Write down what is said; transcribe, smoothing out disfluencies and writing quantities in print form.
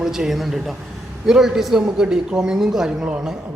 നമ്മൾ ചെയ്യുന്നുണ്ട് കേട്ടോ. ഈ ഒരു അൾട്ടീസിൽ നമുക്ക് ഡീക്രോമിങ്ങും കാര്യങ്ങളുമാണ്.